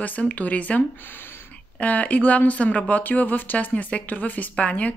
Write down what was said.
Съм туризъм и главно съм работила в частния сектор в Испания.